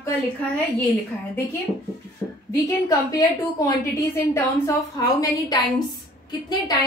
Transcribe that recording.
आपका लिखा है, ये लिखा है, देखिए we can compare two quantities in terms of how many times, कितने टाइम।